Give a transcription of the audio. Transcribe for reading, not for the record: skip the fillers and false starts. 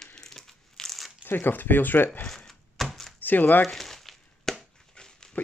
Take off the peel strip, seal the bag, put